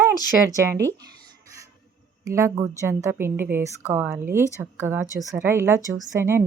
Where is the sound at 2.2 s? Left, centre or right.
Centre.